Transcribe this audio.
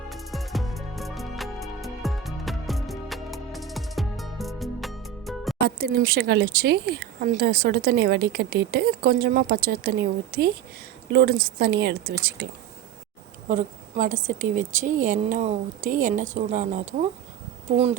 10 நிமிஷம் கழித்து அந்த சுடு தண்ணியை வடிகட்டிட்டு கொஞ்சமாக பச்சை தண்ணி ஊற்றி நூடுல்ஸ் தனியாக எடுத்து வச்சுக்கலாம். ஒரு வடை சட்டி வச்சு எண்ணெய் ஊற்றி எண்ணெய் சூடானதும் பூண்டு.